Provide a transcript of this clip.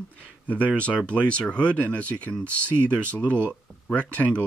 There's our blazer hood, and as you can see, there's a little rectangle.